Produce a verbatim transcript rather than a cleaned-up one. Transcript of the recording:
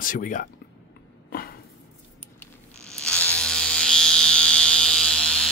Let's see what we got.